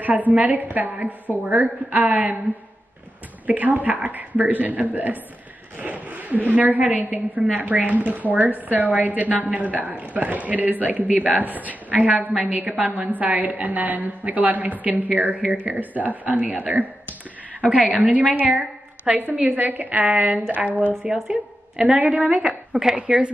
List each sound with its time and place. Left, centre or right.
0.0 s speech: right
3.4 s a woman's voice: right
18.0 s a woman's voice: right
19.5 s speech: right
21.0 s a woman's voice: right